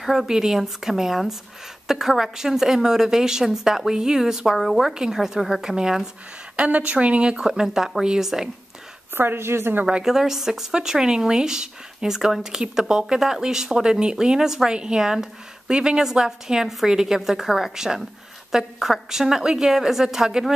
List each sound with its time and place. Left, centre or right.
0.0 s a woman's voice: centre
6.5 s speech: right
9.1 s a woman's voice: right
10.0 s speech: centre